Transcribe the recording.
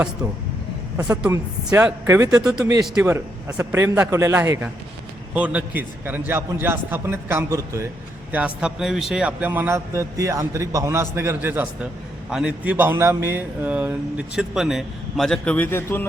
असतो, तसं तुमच्या कवितेतून तुम्ही एसटीवर असं प्रेम दाखवलेलं आहे का? हो, नक्कीच. कारण जे आपण ज्या आस्थापनेत काम करतोय त्या आस्थापनेविषयी आपल्या मनात ती आंतरिक भावना असणं गरजेचं असतं आणि ती भावना मी निश्चितपणे माझ्या कवितेतून.